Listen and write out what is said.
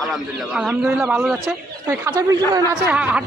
আলহামদুলিল্লাহ ভালো যাচ্ছে। এই খাঁচা বিক্রি করেন আছে হাট।